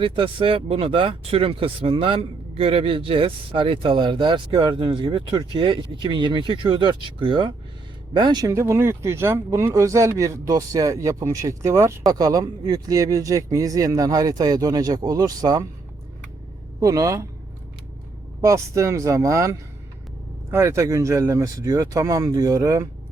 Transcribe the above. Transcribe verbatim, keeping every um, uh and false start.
Haritası, bunu da sürüm kısmından görebileceğiz. Haritalar ders, gördüğünüz gibi Türkiye iki bin yirmi iki Q dört çıkıyor. Ben şimdi bunu yükleyeceğim. Bunun özel bir dosya yapım şekli var. Bakalım yükleyebilecek miyiz? Yeniden haritaya dönecek olursam bunu bastığım zaman harita güncellemesi diyor. Tamam diyorum.